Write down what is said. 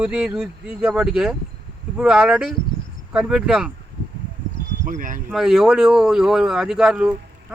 తీసేపటికే ఇప్పుడు ఆల్రెడీ కనిపెట్టాం. మరి ఎవరు అధికారులు?